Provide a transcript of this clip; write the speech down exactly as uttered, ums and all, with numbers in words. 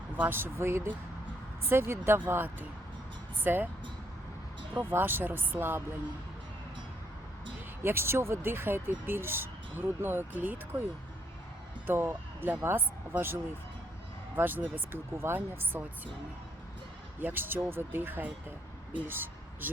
Ваш видих – це віддавати, це про ваше розслаблення. Якщо ви дихаєте більш грудною кліткою, то для вас важлив, важливе спілкування в соціумі. Якщо ви дихаєте більш